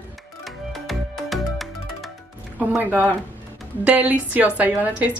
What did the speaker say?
Oh my god. Deliciosa. You want to taste